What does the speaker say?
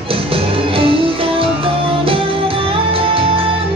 Engkau penerang.